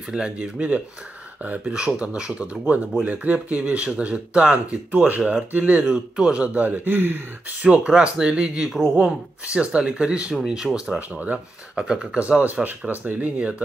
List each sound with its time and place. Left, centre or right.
0.1 s speech: right
5.9 s speech: centre; by 7.5 s right
7.6 s speech: right
11.0 s speech: right
11.8 s speech: centre
12.9 s speech: right